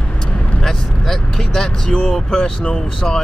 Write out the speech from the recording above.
Keep that to your personal side.